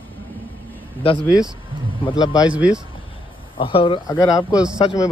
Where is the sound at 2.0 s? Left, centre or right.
Centre.